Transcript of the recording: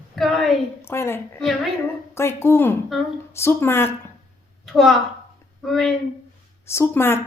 ก้อย ก้อยอะไร ยังไม่รู้ ก้อยกุ้ง เอ้า ซุปหมัก ถั่วแมน ซุปหมัก